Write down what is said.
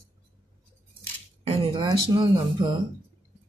An irrational number.